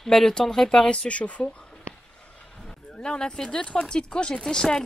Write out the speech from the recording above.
Le temps de réparer ce chauffe-eau. Là, on a fait 2-3 petites courses. J'étais chez